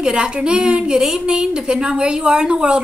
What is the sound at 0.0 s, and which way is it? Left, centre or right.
A woman's voice, centre.